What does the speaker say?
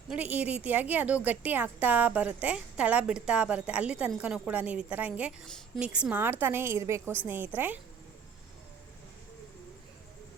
ನೋಡಿ, ಈ ರೀತಿಯಾಗಿ ಅದು ಗಟ್ಟಿ ಆಗ್ತಾ ಬರುತ್ತೆ, ತಳ ಬಿಡ್ತಾ ಬರುತ್ತೆ. ಅಲ್ಲಿ ತನಕನೂ ಕೂಡ ನೀವು ಈ ಥರ ಹಿಂಗೆ ಮಿಕ್ಸ್ ಮಾಡ್ತಾನೇ ಇರಬೇಕು ಸ್ನೇಹಿತರೆ.